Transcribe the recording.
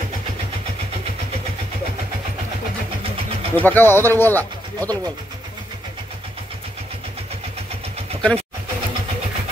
నువ్వు పక్క అవతలకు పోవాలా, అవతలకు పోవాలా. ఒక్క నిమిషం.